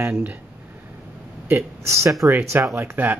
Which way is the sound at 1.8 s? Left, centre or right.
Right.